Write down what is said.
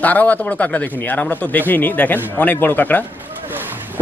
তারাও এত বড় কাঁকড়া দেখিনি, আর আমরা তো দেখিনি। দেখেন অনেক বড় কাঁকড়া।